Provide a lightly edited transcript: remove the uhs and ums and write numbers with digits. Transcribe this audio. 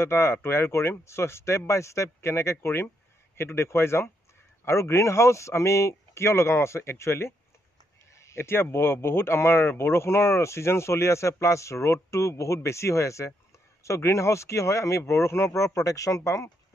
এটা তৈয়াৰ কৰিম। চ' ষ্টেপ বাই ষ্টেপ কেনেকৈ কৰিম সেইটো দেখুৱাই যাম। আৰু গ্ৰীণ হাউচ আমি কিয় লগাওঁ আছে একচুৱেলি, এতিয়া বহুত আমাৰ বৰষুণৰ ছিজন চলি আছে, প্লাছ ৰ'দটো বহুত বেছি হৈ আছে। চ' গ্ৰীণ হাউচ কি হয়, আমি বৰষুণৰ পৰা প্ৰটেকশ্যন পাম।